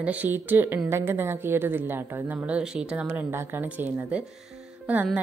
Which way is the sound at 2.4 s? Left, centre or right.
Right.